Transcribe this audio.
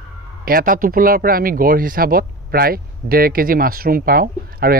এটা টোপোলাৰ পৰা আমি গড় হিচাপত প্ৰায় 1.5 কেজি মাছৰুম পাওঁ আৰু।